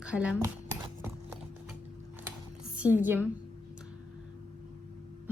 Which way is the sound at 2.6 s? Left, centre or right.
Centre.